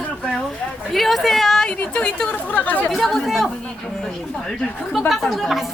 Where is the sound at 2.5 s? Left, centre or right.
Left.